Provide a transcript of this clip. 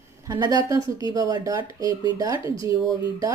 annadatasukhiBhava.ap.gov.